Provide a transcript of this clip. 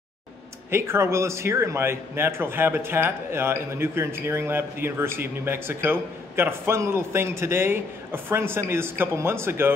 Hey, Carl Willis here in my natural habitat in the Nuclear Engineering Lab at the University of New Mexico. Got a fun little thing today. A friend sent me this a couple months ago.